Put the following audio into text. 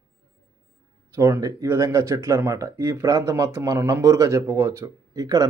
చూడండి, ఈ విధంగా చెట్లు అనమాట. ఈ ప్రాంతం మొత్తం మనం నంబూరుగా చెప్పుకోవచ్చు. ఇక్కడ.